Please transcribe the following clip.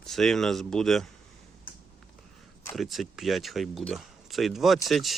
Цей у нас буде 35, хай буде. Цей 20.